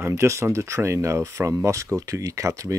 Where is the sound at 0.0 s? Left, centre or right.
Right.